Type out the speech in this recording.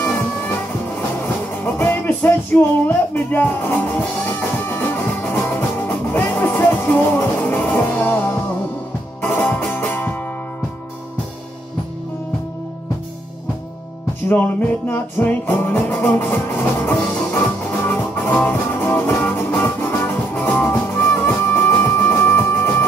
My baby said she won't let me down. Baby said she won't let me down. She's on a midnight train coming in from town.